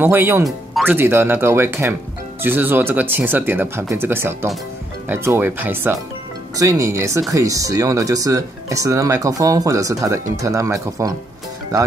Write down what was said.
我们会用自己的那个 webcam，就是说这个青色点的旁边这个小洞来作为拍摄，所以你也是可以使用的，就是 external microphone 或者是它的 internal microphone。然后。